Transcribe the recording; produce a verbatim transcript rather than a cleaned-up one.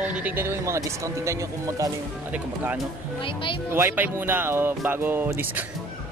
Hindi tignan nyo yung mga discount, tignan nyo kung magkano yung, ate, kung magkano. Wi-Fi muna. Wi-Fi muna, oh, bago discount.